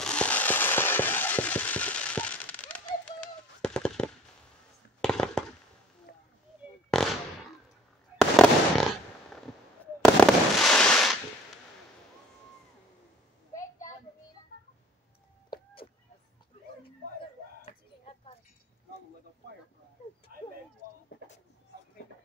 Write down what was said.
Great job, Romina.